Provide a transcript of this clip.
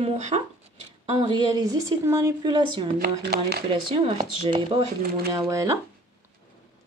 Moha ont réalisé cette manipulation. عندنا واحد ال manipulation، واحد التجربة، واحد المناوله.